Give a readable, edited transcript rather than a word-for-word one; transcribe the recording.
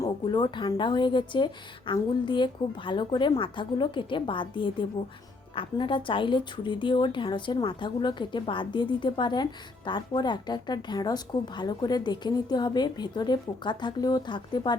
ওগুলো ঠান্ডা হয়ে গেছে। আঙুল দিয়ে খুব ভালো করে মাথাগুলো কেটে বাদ দিয়ে দেব। আপনারা চাইলে ছুরি দিয়েও ঢ্যাঁড়সের মাথাগুলো কেটে বাদ দিয়ে দিতে পারেন। তারপর একটা একটা ঢ্যাঁড়স খুব ভালো করে দেখে নিতে হবে, ভেতরে পোকা থাকলেও থাকতে পারে।